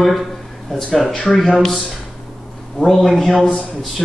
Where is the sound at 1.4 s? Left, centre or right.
Centre.